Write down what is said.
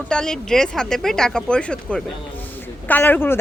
Totally dress হাতে পেয়ে টাকা পরিশোধ করবেন। কালারগুলো।